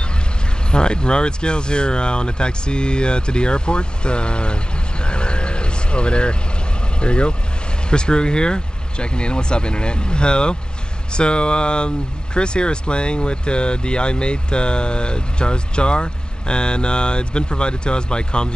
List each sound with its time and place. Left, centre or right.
0.7 s speech: left
5.0 s vehicle: left
7.0 s speech: left